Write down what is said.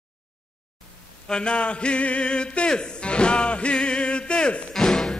Now hear this, now hear this.